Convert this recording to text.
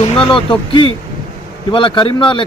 తుంగలో తొక్కి ఇవాళ కరీంనగర్.